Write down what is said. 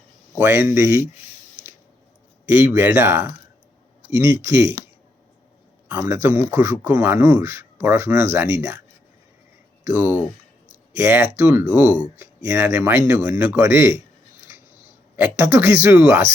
Coin দেহি, এই বেড়া ইনি কে? আমরা তো মুখ্য সূক্ষ্ম মানুষ, পড়াশোনা জানি না, তো এত লোক এনারে মান্য গণ্য করে, একটা তো কিছু আছে।